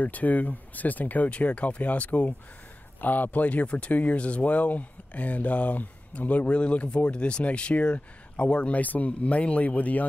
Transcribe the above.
Year 2 assistant coach here at Coffee High School. I played here for 2 years as well, and I'm really looking forward to this next year. I work mainly with the young.